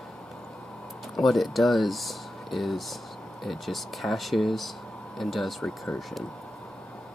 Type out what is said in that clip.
What it does is it just caches and does recursion.